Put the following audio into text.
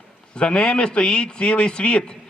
За ними стоїть цілий світ.